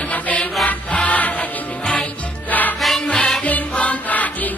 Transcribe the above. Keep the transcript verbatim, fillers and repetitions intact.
เพลงรักชาติและกินไทยอยากเป็นแม่พิมพ์ของชาติ